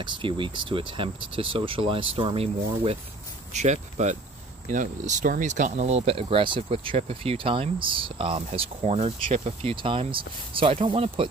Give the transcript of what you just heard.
Next few weeks to attempt to socialize Stormy more with Chip, but you know, Stormy's gotten a little bit aggressive with Chip a few times, has cornered Chip a few times, so I don't want to put